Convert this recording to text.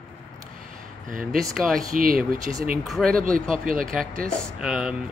And this guy here, which is an incredibly popular cactus,